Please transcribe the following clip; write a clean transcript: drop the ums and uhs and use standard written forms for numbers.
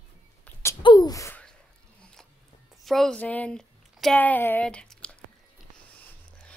Oof. Frozen. Dead.